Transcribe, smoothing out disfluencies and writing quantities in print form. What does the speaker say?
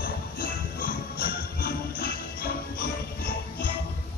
(no speech)